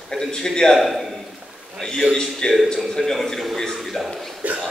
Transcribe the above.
하여튼 최대한 이해하기 쉽게 좀 설명을 드려보겠습니다.